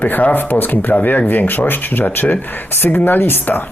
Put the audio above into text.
W polskim prawie, jak większość rzeczy, sygnalista.